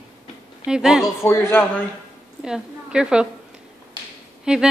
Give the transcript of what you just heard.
Hey, Vent. Oh, 4 years out, honey. Yeah, careful. Hey, Vent.